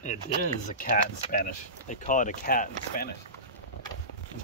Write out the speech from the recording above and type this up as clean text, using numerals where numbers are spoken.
It is a cat in Spanish. They call it a cat in Spanish. In